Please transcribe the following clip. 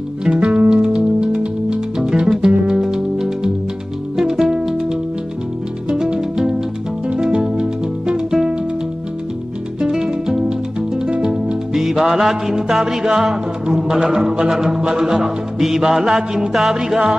Viva la Quinta Brigada, rumba la rumba la rumba la. Viva la Quinta Brigada.